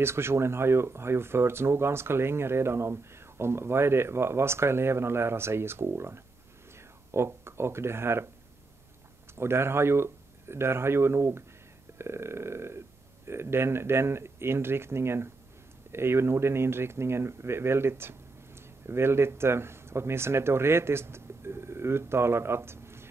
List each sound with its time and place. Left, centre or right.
0.0 s speech: right
9.3 s speech: right